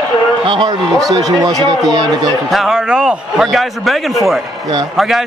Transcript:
How hard a decision was it at the end to go for Not hard at all. Our guys are begging for it. Yeah. Our guys.